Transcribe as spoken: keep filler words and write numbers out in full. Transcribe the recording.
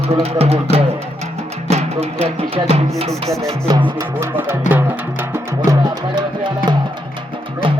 सोलंकर बोलतोय. तुमच्या खिशात किती, तुमच्या बँकेत किती, कोण बघायला? मुलगा आखाड्यावरती आला. लोक.